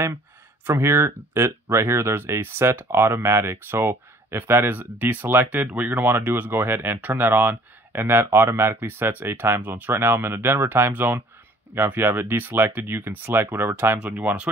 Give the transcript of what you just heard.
From here, right here, there's a set automatic. So if that is deselected, what you're going to want to do is go ahead and turn that on, and that automatically sets a time zone. So right now I'm in a Denver time zone. Now, if you have it deselected, you can select whatever time zone you want to switch.